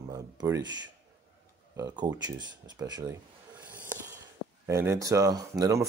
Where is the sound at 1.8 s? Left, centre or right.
Centre.